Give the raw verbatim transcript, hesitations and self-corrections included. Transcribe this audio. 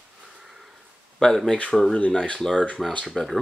But it makes for a really nice large master bedroom.